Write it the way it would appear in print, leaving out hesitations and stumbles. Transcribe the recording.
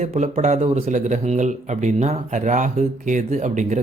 புலப்படாத ஒரு சில கிரகங்கள் அப்படின்னா ராகு, கேது அப்படிங்கிற.